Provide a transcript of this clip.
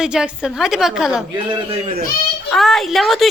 Alacaksın. Hadi bakalım. Yerlere değmeden. Ay, lava.